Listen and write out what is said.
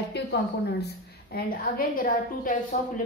Active components. And again there are two types of.